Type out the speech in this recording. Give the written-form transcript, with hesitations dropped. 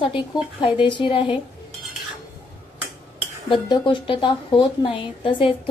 साठी खूप फायदेशीर आहे. बद्धकोष्ठता होत नाही. तसेच.